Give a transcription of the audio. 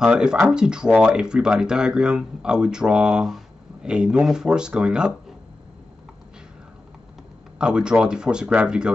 If I were to draw a free body diagram, I would draw a normal force going up. I would draw the force of gravity going